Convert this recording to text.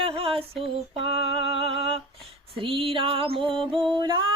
हा सोपा. श्रीराम बोला.